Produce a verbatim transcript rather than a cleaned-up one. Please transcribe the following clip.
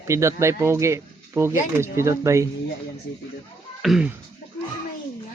Pidot by Pugi. Pugi is Pidot by. Iya yan si Pidot. Ba't mo siya mahihiya?